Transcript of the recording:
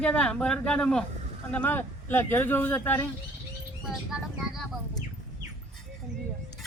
ગયા હતા બરત ગાર્ડનમાં અને તમારે લગેર જોવું છે અત્યારે. બળદગાડો ના જા બંકુ. સમજી ગયા.